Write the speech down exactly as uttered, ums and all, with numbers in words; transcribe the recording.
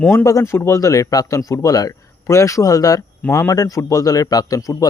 Mohun Bagan football দলের প্রাক্তন footballer প্রয়াসু Haldar, Mohammedan football দলের প্রাক্তন ফুটবলার।